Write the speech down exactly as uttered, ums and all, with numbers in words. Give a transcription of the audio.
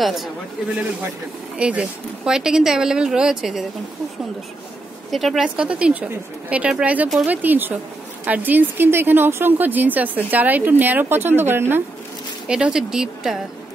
আছে। এই যে হোয়াইটটা কিন্তু অ্যাভেলেবেল রয়েছে, এই যে দেখুন খুব সুন্দর। এটার প্রাইস কত? তিনশো। এটার প্রাইসও পড়বে তিনশো। আর জিন্স কিন্তু এখানে অসংখ্য জিন্স আছে, যারা একটু ন্যারো পছন্দ করেন না, এটা হচ্ছে ডিপটা।